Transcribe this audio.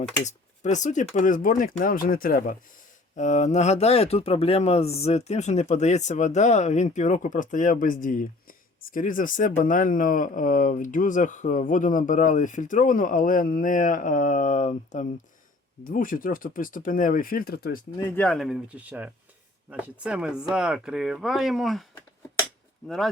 Тобто, при суті, пилозборник нам вже не треба. Нагадаю, тут проблема з тим, що не подається вода, він півроку простояв без дії. Скоріше за все, банально в дюзах воду набирали фільтровану, але не там, двох- чи трьохступеневий фільтр, тобто не ідеально він вичищає. Значить, це ми закриваємо. Наразі.